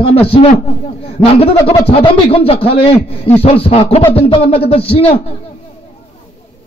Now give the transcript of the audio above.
Dingtangatna sienga. Nang·gita dakgipa chadambekon jakkale Isol sakoba dingtangatna gita sienga.